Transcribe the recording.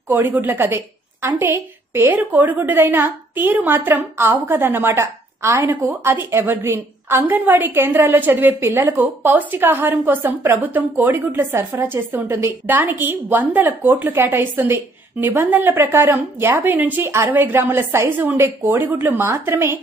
కోడిగుడ్ల కథే. అంటే పేరు కోడిగుడ్డుదైనా తీరు మాత్రం ఆవు కదన్నమాట. ఆయనకు అది ఎవర్ గ్రీన్. అంగన్వాడీ కేంద్రాల్లో చదివే పిల్లలకు పౌష్టికాహారం కోసం ప్రభుత్వం కోడిగుడ్ల సరఫరా చేస్తూ ఉంటుంది. దానికి వందల కోట్లు కేటాయిస్తుంది. నిబంధనల ప్రకారం 50 నుంచి 60 గ్రాముల సైజు ఉండే కోడిగుడ్లు మాత్రమే.